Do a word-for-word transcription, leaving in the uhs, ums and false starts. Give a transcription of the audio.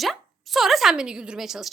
Sonra sen beni güldürmeye çalışacaksın.